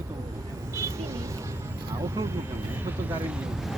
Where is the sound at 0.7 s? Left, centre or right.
Right.